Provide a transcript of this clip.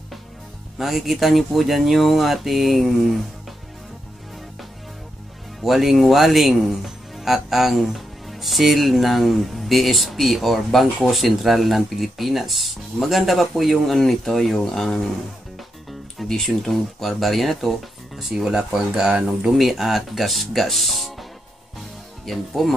Makikita niyo po dyan yung ating waling-waling at ang seal ng BSP or Bangko Sentral ng Pilipinas. Maganda pa po yung ano nito, yung ang condition itong barya na to kasi wala pang gaanong dumi at gas-gas. Yan po.